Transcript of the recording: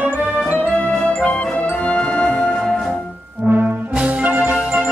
(no speech)